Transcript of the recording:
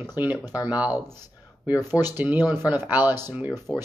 And clean it with our mouths. We were forced to kneel in front of Alice, and we were forced.